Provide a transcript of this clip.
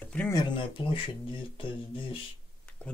Примерная площадь где-то здесь.